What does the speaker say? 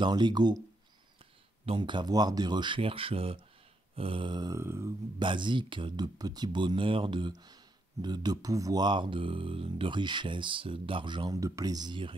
Dans l'ego. Donc avoir des recherches basiques de petits bonheurs, de pouvoir, de richesse, d'argent, de plaisir.